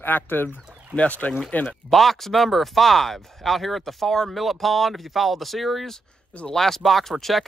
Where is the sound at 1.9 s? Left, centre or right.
Centre.